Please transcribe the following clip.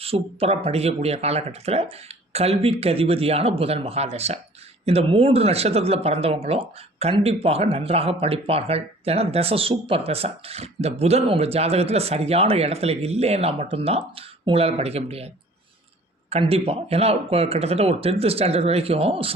சூப்பராக படிக்கக்கூடிய காலகட்டத்தில் கல்விக்கு அதிபதியான புதன் மகாதசை. இந்த 3 நட்சத்திரத்தில் பிறந்தவங்களும் கண்டிப்பாக நன்றாக படிப்பார்கள். ஏன்னா தசை சூப்பர் தசை. இந்த புதன் உங்கள் ஜாதகத்தில் சரியான இடத்துல இல்லைன்னா மட்டும்தான் உங்களால் படிக்க முடியாது கண்டிப்பாக. ஏன்னா கிட்டத்தட்ட ஒரு 10th standard வரைக்கும்.